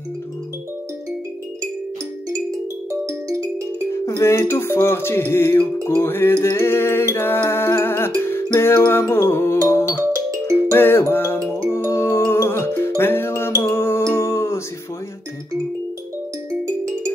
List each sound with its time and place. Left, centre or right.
2.9 s music: right
3.9 s music: left
16.6 s music: right